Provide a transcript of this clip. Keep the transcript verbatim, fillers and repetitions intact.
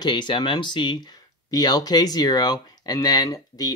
Case M M C B L K zero, and then the